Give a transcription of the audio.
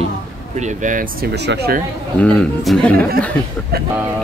Pretty advanced timber structure.